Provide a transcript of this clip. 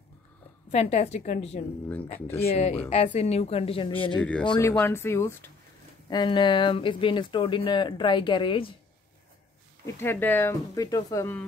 Fantastic condition. Mint condition. Yeah, as in new condition really. Only Studio size. Once used, and it's been stored in a dry garage. It had a bit of